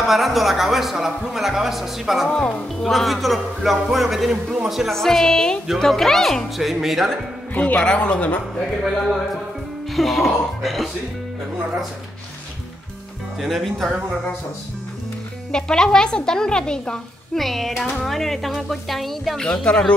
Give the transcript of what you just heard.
Parando la cabeza, las plumas de la cabeza así para adelante. Oh, ¿Tú no has visto los pollos que tienen plumas así en la cabeza? Sí. ¿Tú crees? Sí, mírale. Comparamos los demás. Hay que pelarla después. No, es así, es una raza. Tiene pinta que es una raza así. Después las voy a soltar un ratico. Mira, ahora están acostaditas. ¿Dónde está la